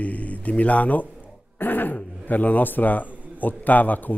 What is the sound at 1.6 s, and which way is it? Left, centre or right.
A man's voice, left.